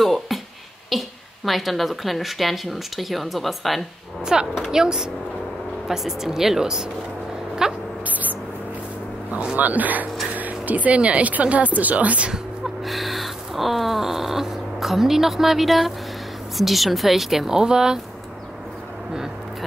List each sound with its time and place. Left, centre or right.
0.0 s music: centre
0.8 s a woman's voice: centre
4.2 s speech: centre
8.1 s a sound: right
9.3 s speech: right
9.6 s speech: right
12.8 s a sound: centre
16.5 s a woman's voice: centre